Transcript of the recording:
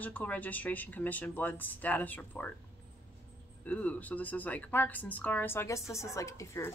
Magical Registration Commission Blood Status Report. Ooh, so this is like marks and scars. So I guess this is like if you're